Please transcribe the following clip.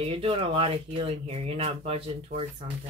You're doing a lot of healing here. You're not budging towards something.